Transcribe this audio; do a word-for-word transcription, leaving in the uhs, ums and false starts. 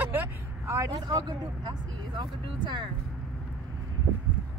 All right, this Uncle Duke. I see it's Uncle Duke's turn.